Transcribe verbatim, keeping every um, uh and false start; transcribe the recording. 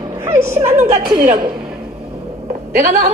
한심한 놈 같으니라고. 내가 너.